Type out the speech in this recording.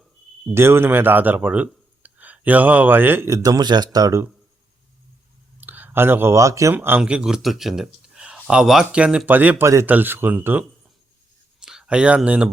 దేవుని మీద ఆధారపడు, యెహోవాయే యుద్ధము చేస్తాడు అని ఒక వాక్యం ఆమెకి గుర్తొచ్చింది. ఆ వాక్యాన్ని పదే పదే తలుచుకుంటూ, అయ్యా నేను.